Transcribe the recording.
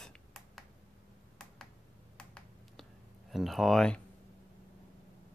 And high.